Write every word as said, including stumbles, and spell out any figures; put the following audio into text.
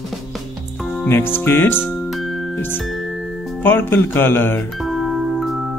Next kids, it's purple color.